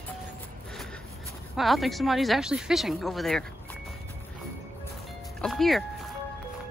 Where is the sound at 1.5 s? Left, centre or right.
Centre.